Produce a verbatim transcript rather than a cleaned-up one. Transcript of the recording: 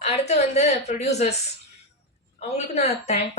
அடுத்து வந்து ப்ரொடியூசர்ஸ், அவங்களுக்கும் நான் thank.